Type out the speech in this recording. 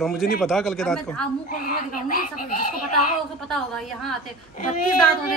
मुझे नहीं पता कल के दांत को। आप मुंह खोल के दिखाऊंगी, सब जिसको पता होगा उसको पता होगा। यहाँ आते 32 दांत होते।